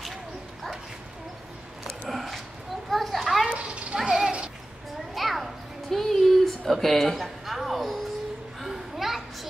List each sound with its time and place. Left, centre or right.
2.0 s dog: centre
2.9 s children playing: centre
3.4 s children playing: right
3.9 s a sound: centre
5.1 s a sound: centre
8.5 s children playing: centre